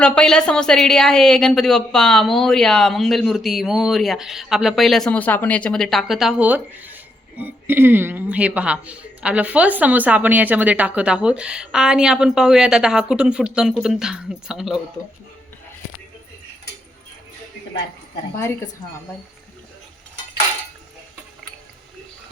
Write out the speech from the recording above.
आपला पहिला समोसा रेडी आहे. गणपती बाप्पा मोरया, मंगलमूर्ती मोरया. आपला पहिला समोसा आपण याच्यामध्ये टाकत आहोत. हे पहा, आपला फर्स्ट समोसा आपण याच्यामध्ये टाकत आहोत आणि आपण पाहूयात आता हा कुठून फुटतो आणि कुठून चांगला होतो. बारीक करायचं. बारीकच, हा बारीक.